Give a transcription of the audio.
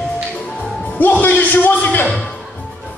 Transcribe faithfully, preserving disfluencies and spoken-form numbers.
Ух ты, ничего себе!